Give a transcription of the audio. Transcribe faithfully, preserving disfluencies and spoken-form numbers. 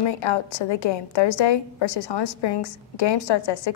Coming out to the game Thursday versus Holland Springs. Game starts at six.